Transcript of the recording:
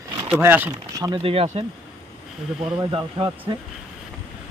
তো ভাই আসেন, সামনের দিকে আসেন। এই যে বড় ভাই জাল খাওয়াচ্ছে।